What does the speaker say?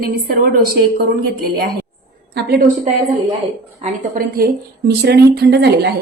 मी सर्व डोसे करून घेतलेले आहे. आपले डोसे तयार झालेले आहेत आणि तोपर्यंत हे मिश्रणही थंड झालेलं आहे.